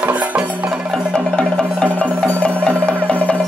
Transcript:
(no speech)